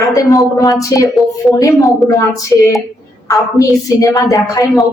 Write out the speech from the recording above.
পড়াতে মগ্ন আছে, ও ফোনে মগ্ন আছে, আপনি সিনেমা দেখায় মগ্ন।